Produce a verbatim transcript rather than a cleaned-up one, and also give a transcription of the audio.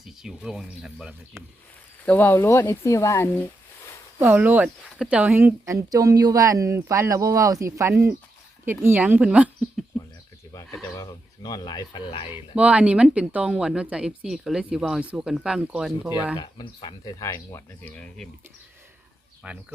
สีคิวคือวังหนึงหันบ่ล่ะแม่พิมพ์ ก็เว้าโลด FC ว่าอันเว้าโลดก็เจ้าแห่งอันจมอยู่ว่าอันฝันแล้วบ่เว้าสิฝันเฮ็ดอีหยังเพิ่นว่า ว่าแล้วก็สิว่าก็จะว่านอนหลายฝันหลายแหละ บ่อันนี้มันเป็นตองวดเนาะจ้ะ FC ก็เลยสิเว้าให้สู่กันฟังก่อนเพราะว่า สุเทียกะมันฝันท้ายๆงวดจังซี่แม่พิมพ์มันคือ